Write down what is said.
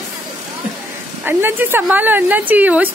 अन्ना जी संभालो, अन्ना जी होश।